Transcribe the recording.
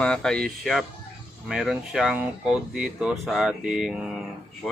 Mga ka-shop, mayroon siyang code dito sa ating.